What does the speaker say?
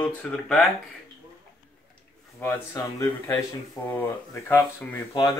To the back, provide some lubrication for the cups when we apply